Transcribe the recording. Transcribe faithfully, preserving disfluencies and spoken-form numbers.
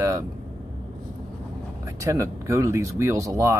Um, I tend to go to these wheels a lot.